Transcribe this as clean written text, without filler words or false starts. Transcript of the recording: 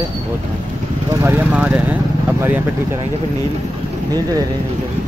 बहुत। तो मरियम आ गए हैं, अब मरियम पे टीचर आएंगे, फिर नील से ले रहे हैं, नील से।